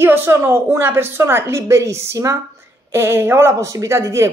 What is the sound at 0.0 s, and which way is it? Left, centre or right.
Speech, right.